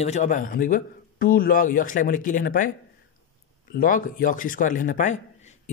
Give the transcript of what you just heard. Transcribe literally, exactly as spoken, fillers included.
भनेपछि अब हामीले भयो टु लग यक्सलाई मैले के लेख्न पाएँ? लग यक्स स्क्वायर लेख्न पाएँ।